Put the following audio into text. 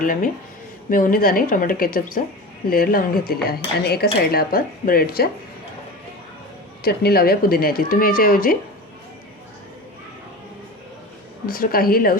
मी mayonnaise आणि tomato केचपचं layer लावून घेतलेली आहे आणि एका साईडला आपण ब्रेडच्या चटणी लावूया पुदिन्याची. तुम्ही याच्याऐवजी दुसरं काहीही लावू.